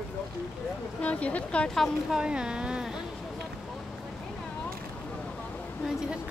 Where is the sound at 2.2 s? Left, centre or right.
Centre.